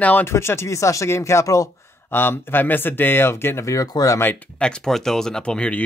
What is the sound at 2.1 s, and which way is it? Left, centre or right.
Speech, left.